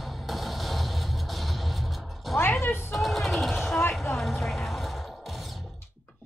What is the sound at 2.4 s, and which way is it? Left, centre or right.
Music, left.